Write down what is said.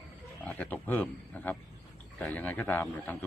อาจจะตกเพิ่มนะครับ แต่ยังไงก็ตามเนี่ยทาง